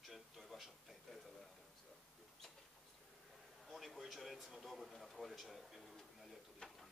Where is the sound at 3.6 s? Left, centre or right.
Centre.